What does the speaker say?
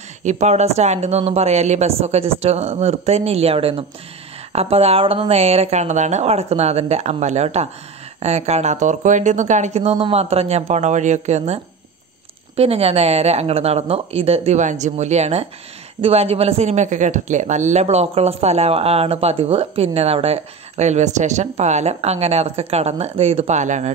ഇപ്പോൾ അവിടെ സ്റ്റാൻഡിൽ നിന്നൊന്നും പറയാല്ലേ, ബസ്സൊക്കെ ജസ്റ്റ് നിർത്തന്നില്ല അവിടെയൊന്നും. അപ്പോൾ അത് അവിടെ നിന്ന് നേരെ കാണുന്നതാണ് വടക്കുന്നാഥന്റെ അമ്പലം കേട്ടോ. കാണാത്തവർക്ക് വേണ്ടിയൊന്നും കാണിക്കുന്നൊന്നും മാത്രം ഞാൻ പോണ വഴിയൊക്കെ ഒന്ന്. പിന്നെ ഞാൻ നേരെ അങ്ങോട്ട് നടന്നു. ഇത് ദിവാഞ്ചിമുലയാണ്. ദിവാൻജിമൂല സിനിമയൊക്കെ കേട്ടിട്ടില്ലേ? നല്ല ബ്ലോക്കുള്ള സ്ഥലമാണ് പതിവ്. പിന്നെ അവിടെ റെയിൽവേ സ്റ്റേഷൻ, പാലം, അങ്ങനെ അതൊക്കെ കടന്ന് ഇത് പാലാണ്.